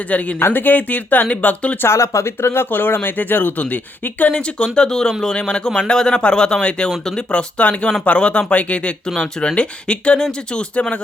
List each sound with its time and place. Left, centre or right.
0.1 s speech: left
0.3 s speech: left
1.8 s speech: left
3.6 s speech: left
4.3 s a man's voice: left
9.0 s speech: centre
9.6 s a man's voice: left